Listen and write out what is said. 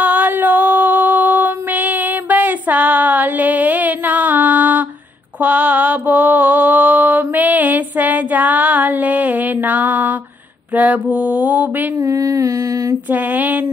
ख्यालों में बसा लेना, ख्वाबों में सजा लेना, प्रभु बिन चैन।